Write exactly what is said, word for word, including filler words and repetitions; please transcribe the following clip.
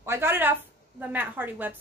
Well, I got it off the Matt Hardy website.